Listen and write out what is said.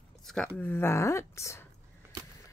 It's got that.